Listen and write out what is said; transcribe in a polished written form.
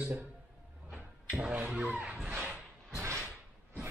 Here.